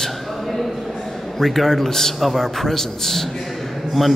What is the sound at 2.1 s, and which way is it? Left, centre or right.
A man's voice, centre.